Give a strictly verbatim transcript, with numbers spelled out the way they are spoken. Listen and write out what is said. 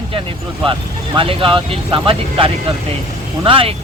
नेतृत्वात मालेगावातील सामाजिक कार्यकर्ते पुन्हा एक.